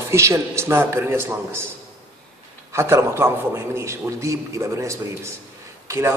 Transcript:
Superficial اسمها peroneus longus، حتى لو مقطوعة من فوق ما يهمنيش، وال deep يبقى peroneus brevis. كلا.